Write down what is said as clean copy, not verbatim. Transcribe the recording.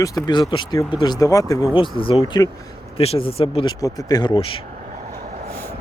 Плюс тобі за те, що ти його будеш здавати, вивозити за утиль, ти ще за це будеш платити гроші.